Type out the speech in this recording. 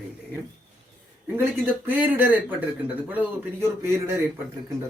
எங்களுக்கு இந்த பேரிடர் ஏற்பட்டிருக்கின்றது, இவ்வளவு பெரிய ஒரு பேரிடர் ஏற்பட்டிருக்கின்றது.